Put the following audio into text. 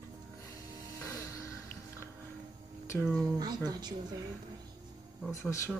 I thought you were very brave.